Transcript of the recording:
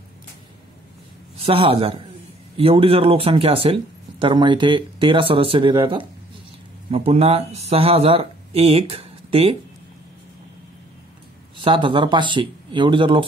6000 एवढी जर लोकसंख्या असेल तर मग इथे 13 सदस्य देता येतात. मग पुन्हा 6001 ते 7500 एवढी जर लोकसंख्या.